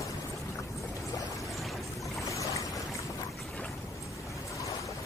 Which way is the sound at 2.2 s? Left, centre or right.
Left.